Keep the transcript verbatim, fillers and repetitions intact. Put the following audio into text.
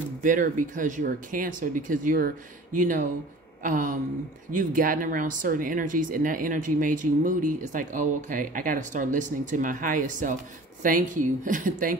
Bitter because you're a Cancer, because you're, you know, um, you've gotten around certain energies and that energy made you moody. It's like, oh, okay, I gotta start listening to my highest self. Thank you. Thank